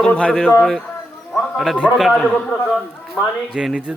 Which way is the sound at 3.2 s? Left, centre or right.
Centre.